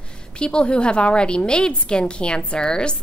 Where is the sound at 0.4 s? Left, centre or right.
Left.